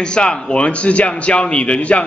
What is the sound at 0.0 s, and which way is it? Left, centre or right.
A man's voice, left.